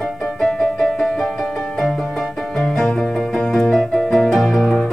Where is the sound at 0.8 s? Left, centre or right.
Centre.